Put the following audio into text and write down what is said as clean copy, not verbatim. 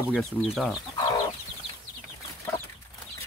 보겠습니다.